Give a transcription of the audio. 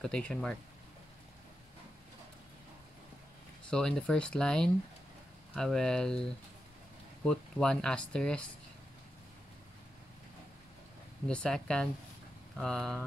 Quotation mark. So in the first line, I will put one asterisk. In the second